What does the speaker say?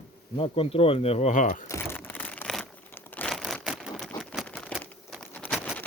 На контрольних вагах.